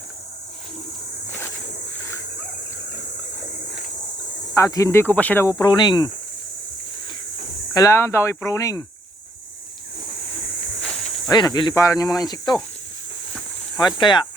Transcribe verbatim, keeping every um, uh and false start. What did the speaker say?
At hindi ko pa siya napo-pruning. Kailangan daw i-pruning. Ay, nagliliparan yung mga insekto. Bakit kaya?